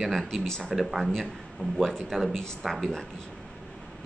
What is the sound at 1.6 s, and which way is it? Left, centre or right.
Speech, left.